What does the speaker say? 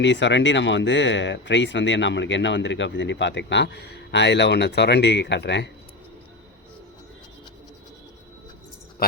சுரண்டி நம்ம வந்து ப்ரைஸ் வந்து நம்மளுக்கு என்ன வந்திருக்கு அப்படின்னு சொல்லி பார்த்துக்கலாம். இதில் ஒன்று சுரண்டி காட்டுறேன்.